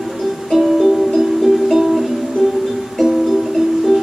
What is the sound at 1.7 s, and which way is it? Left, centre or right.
Music, centre.